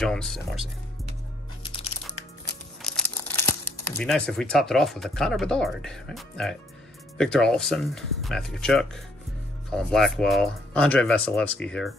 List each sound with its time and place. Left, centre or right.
0.0 s speech: centre
1.6 s music: centre
2.8 s speech: centre